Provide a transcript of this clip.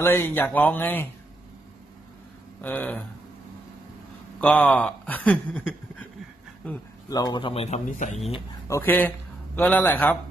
เลยอยากลองไง เออ ก็ เราทำไมทำนิสัยอย่างนี้ โอเค ก็นั่นแหละครับ